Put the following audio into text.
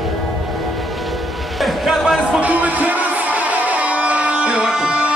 K2 smo tu večeras. Evo ovako.